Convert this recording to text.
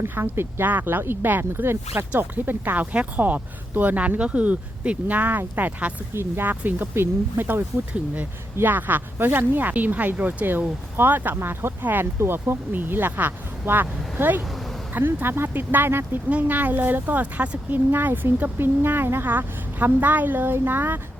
อนข้างติดยาก แล้วอีกแบบหนึ่งก็จะเป็นกระจกที่เป็นกาวแค่ขอบ ตัวนั้นก็คือติดง่ายแต่ touch screen ยาก fingerprint ไม่ต้องไปพูดถึงเลย ยากค่ะ เพราะฉะนั้นเนี่ยฟิล์ม hydrogel ก็จะมาทดแทนตัวพวกนี้แหละค่ะ ว่าเฮ้ยฉันสามารถติดได้นะติดง่าย ๆ เลย แล้วก็ touch screen ง่าย fingerprint ง่ายนะคะทำได้เลยนะ